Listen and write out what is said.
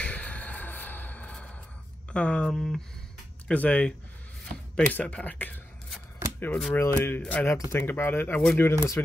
Is a base set pack. It would really, I'd have to think about it. I wouldn't do it in this video.